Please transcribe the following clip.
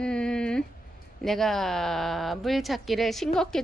내가 물 찾기를 싱겁게.